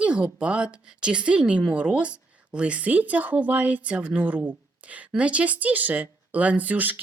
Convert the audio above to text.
Снігопад чи сильний мороз, лисиця ховається в нору. Найчастіше ланцюжки.